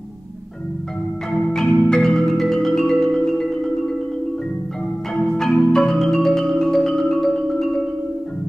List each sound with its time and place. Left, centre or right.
1.3 s music: centre
5.1 s marimba: centre